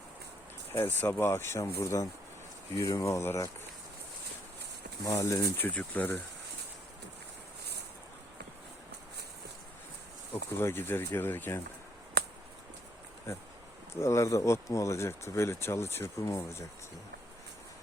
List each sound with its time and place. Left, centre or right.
0.7 s speech: left
5.0 s speech: left
5.7 s speech: centre
10.3 s speech: left
13.3 s speech: left